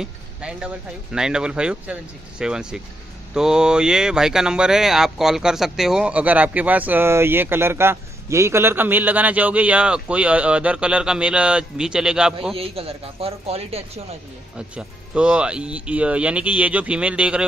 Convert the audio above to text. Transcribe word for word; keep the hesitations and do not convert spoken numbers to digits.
Nine double five nine double five seven six. Seven six. तो ये भाई का नंबर है, आप कॉल कर सकते हो। अगर आपके पास अ, ये कलर का, यही कलर का मेल लगाना चाहोगे या कोई अदर कलर का मेल अ, भी चलेगा आपको? यही कलर का, पर क्वालिटी अच्छी होना चाहिए। अच्छा, तो य- यानी कि ये जो फीमेल देख रहे।